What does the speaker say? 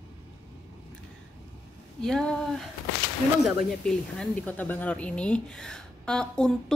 Ya, memang nggak banyak pilihan di kota Bangalore ini. Untuk